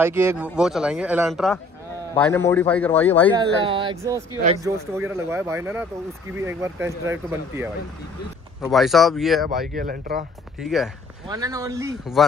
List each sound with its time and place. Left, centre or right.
0.0 s speech: centre
3.3 s speech: centre
9.8 s speech: right
10.6 s speech: centre